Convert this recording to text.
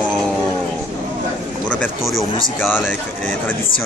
Un repertorio musicale tradizionale.